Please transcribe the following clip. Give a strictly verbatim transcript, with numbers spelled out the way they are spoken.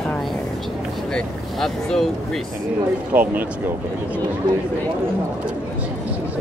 Tired. Okay, uh, so Reese. Ten, twelve minutes ago, but I guess we're running late.